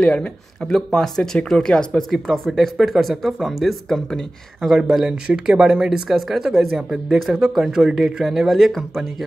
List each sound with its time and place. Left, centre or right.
0.0 s speech: centre